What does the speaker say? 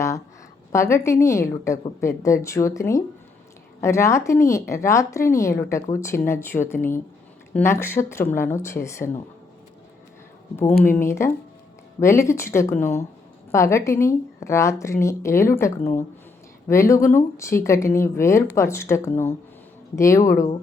పగటిని ఏలుటకు పెద్ద జ్యోతిని, రాత్రిని ఏలుటకు చిన్న జ్యోతిని, నక్షత్రములను చేసెను. భూమి మీద వెలిగించుటకును, పగటిని రాత్రిని ఏలుటకును, వెలుగును చీకటిని వేరుపరచుటకును దేవుడు.